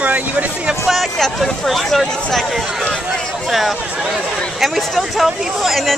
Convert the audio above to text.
You would have seen a flag after the first 30 seconds. So, and we still tell people, and then.